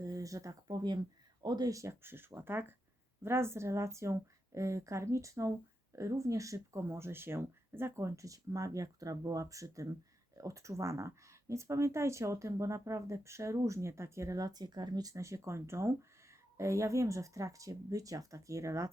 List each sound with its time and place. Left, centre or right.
0.0 s speech: right
1.4 s speech: right
1.7 s speech: right
6.8 s speech: right
15.1 s speech: right